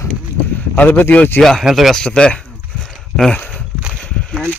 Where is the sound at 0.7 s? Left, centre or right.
Left.